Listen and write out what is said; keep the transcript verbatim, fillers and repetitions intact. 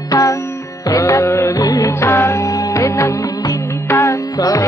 ता।